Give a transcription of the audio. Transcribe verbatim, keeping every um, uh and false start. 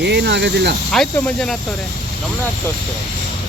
ಏನು ಆಗೋದಿಲ್ಲ. ಆಯಿತು ಮಂಜುನಾಥ್ ಅವರೇ. ನಮ್ಮನ್ನ ಯಾಕೆ ತೋರಿಸ್ತೀರ?